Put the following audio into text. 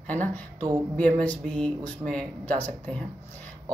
है ना, तो BMS भी उसमें जा सकते हैं।